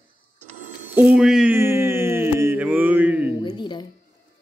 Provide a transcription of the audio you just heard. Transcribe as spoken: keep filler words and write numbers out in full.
Ui em ơi. Cái gì đây?